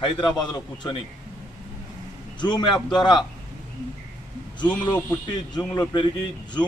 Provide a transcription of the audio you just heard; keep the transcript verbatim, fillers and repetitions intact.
హైదరాబాద్లో కూర్చొని Zoom app ద్వారా జూమ్లో పుట్టి, జూమ్లో పెరిగి, జూమ్.